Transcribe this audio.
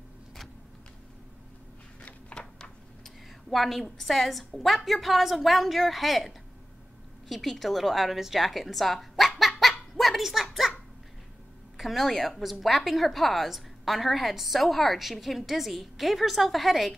Wodney says, "Whap your paws around your head." He peeked a little out of his jacket and saw, whap, whap, whap, whappity slap, slap. Camellia was whapping her paws on her head so hard she became dizzy, gave herself a headache,